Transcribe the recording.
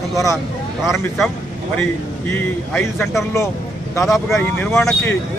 ద్వారా ప్రారంభిస్తాం. మరి ఈ 5 సెంటర్లో దాదాపుగా ఈ నిర్వహణకి